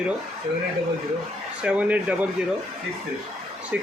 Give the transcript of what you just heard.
7800. 7800. 63. 6.